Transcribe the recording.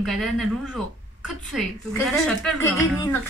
应该的那种肉可脆，都给咱吃白肉。给你那。